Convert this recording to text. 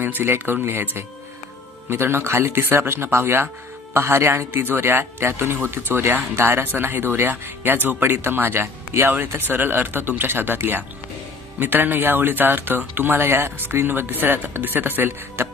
Select करून लिहायचं आहे. मित्रांनो, खाली तिसरा प्रश्न पाहूया. पहाऱ्या आणि तिजोऱ्या त्यातून होती चोऱ्या, दारास नाही दोऱ्या या झोपडीत माझ्या, या ओळीचा सरळ अर्थ तुमच्या शब्दात लिहा. मित्रांनो, या ओळीचा अर्थ तुम्हाला या स्क्रीनवर दिसत असेल तर.